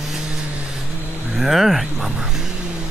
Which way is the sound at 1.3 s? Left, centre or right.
Centre.